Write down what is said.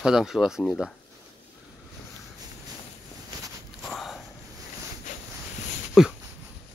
화장실 왔습니다. 어휴.